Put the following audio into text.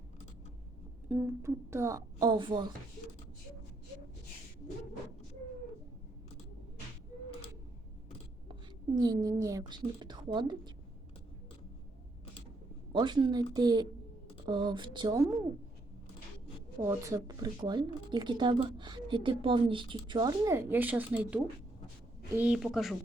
Ну, тут ово. Ні, ні, ні, якось не підходить. Можна знайти в цьому. О, це прикольно. Тільки треба знайти повністю чорне. Я зараз знайду і покажу.